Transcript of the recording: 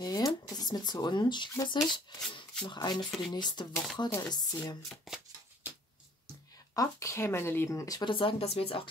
Nee, das ist mir zu unschlüssig. Noch eine für die nächste Woche, da ist sie. Okay, meine Lieben, ich würde sagen, dass wir jetzt auch